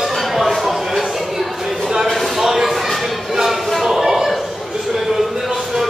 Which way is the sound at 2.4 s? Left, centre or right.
Centre.